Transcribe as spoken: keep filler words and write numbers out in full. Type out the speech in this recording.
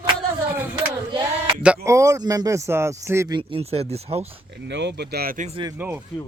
The all members are sleeping inside this house. No, but uh, I think so, no few.